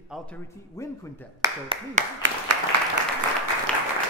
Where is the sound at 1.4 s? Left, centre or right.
Centre.